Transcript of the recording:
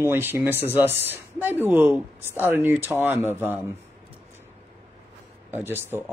She misses us. Maybe we'll start a new time of, I just thought.